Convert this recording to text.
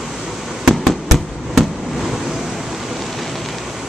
(no speech)